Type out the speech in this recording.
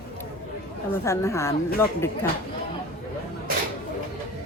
เรามาทานอาหารรอบดึกค่ะ